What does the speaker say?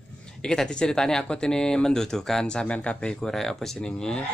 Iki tadi ceritanya aku ini menduduhkan sampean kabeh iku, rek, apa jenenge?